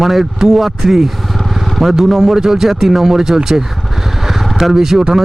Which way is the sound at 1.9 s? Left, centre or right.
Centre.